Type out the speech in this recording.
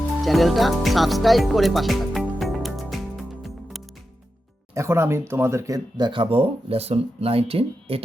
চ্যানেলটা সাবস্ক্রাইব করে পাশে থাকুন। এখন আমি তোমাদেরকে দেখাবো লেসন 19। এটা।